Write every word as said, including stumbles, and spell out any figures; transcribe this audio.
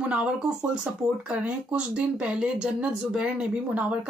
मुनावर को full support कर रहे हैं। कुछ दिन पहले जन्नत जुबैर ने भी मुनावर का।